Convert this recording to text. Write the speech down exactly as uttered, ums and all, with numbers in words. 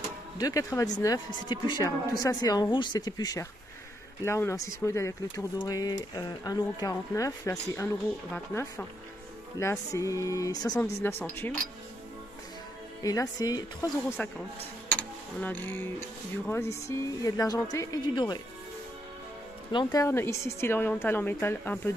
deux quatre-vingt-dix-neuf, c'était plus cher. Hein. Tout ça, c'est en rouge, c'était plus cher. Là, on a un six modèle avec le tour doré, euh, un euro quarante-neuf. Là, c'est un euro vingt-neuf. Là, c'est soixante-dix-neuf centimes. Et là, c'est trois euros cinquante. On a du, du rose ici, il y a de l'argenté et du doré. Lanterne ici, style oriental en métal un peu.